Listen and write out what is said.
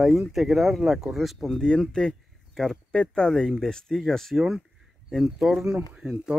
Integrar la correspondiente carpeta de investigación en torno.